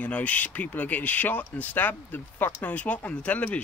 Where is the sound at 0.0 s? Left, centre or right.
Left.